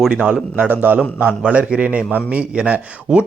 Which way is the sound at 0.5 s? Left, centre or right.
Right.